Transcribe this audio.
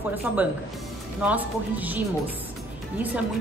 For a sua banca. Nós corrigimos. Isso é muito